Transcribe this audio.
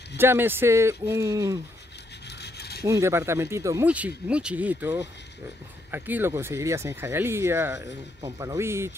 Llámese un departamentito muy, muy chiquito. Aquí lo conseguirías en Hialeah, en Pompano Beach.